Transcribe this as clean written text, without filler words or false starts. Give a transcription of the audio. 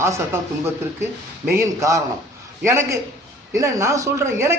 ஆசை தான் துன்பத்திற்கு மெயின் காரணம். எனக்கு இல்லை, நான் சொல்கிறேன், எனக்கு.